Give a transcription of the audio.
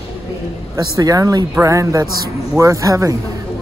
That's the only brand that's worth having.